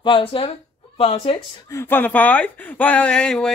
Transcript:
Final 7, final 6, final 5, final anyway.